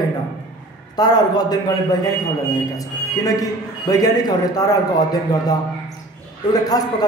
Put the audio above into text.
होइन, ताराहरूको अध्ययन गर्ने वैज्ञानिकहरूलाई रहेका छ। किनकि वैज्ञानिकहरूले ताराहरूको अध्ययन गर्दा एउटा खास प्रकार।